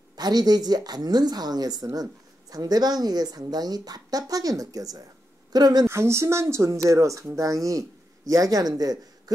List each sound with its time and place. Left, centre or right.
0.1 s a woman's voice: right
5.9 s speech: right